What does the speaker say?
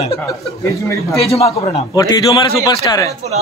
तेजू माँ को प्रणाम। और तेजू हमारा सुपरस्टार है।